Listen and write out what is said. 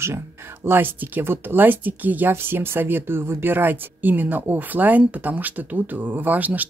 Ластики. Вот ластики я всем советую выбирать именно офлайн, потому что тут важно,